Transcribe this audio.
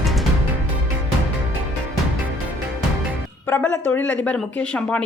பிரபல தொழிலதிபர் முகேஷ் அம்பானி.